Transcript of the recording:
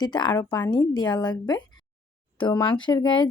আরও পানি দেওয়া লাগবে। তো মাংসের গায়ে।